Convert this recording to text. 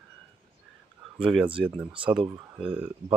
Wywiad z jednym.